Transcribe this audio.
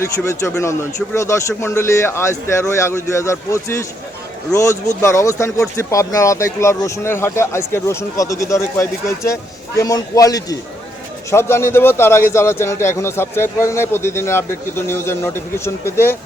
শুভেচ্ছা অভিনন্দন। সুপ্রিয় দর্শক মণ্ডলী, আজ 13ই আগস্ট 2025 রোজ বুধবার অবস্থান করছি পাবনার আতাইকুলার রসুনের হাটে। আজকের রসুন কত কি দরে কয় বিক্রি হচ্ছে, কেমন কোয়ালিটি সব জানিয়ে দেবো। তার আগে যারা চ্যানেলটা এখনও সাবস্ক্রাইব করে নাই, প্রতিদিনের আপডেট কিন্তু নিউজের নোটিফিকেশন পেতে